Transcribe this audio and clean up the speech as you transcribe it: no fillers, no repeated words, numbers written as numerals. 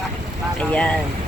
Ayan.